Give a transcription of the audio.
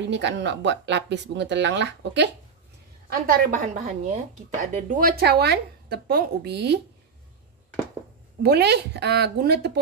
Ini Kak Noh nak buat lapis bunga telang lah, okey. Antara bahan-bahannya, kita ada 2 cawan tepung ubi. Boleh guna tepung.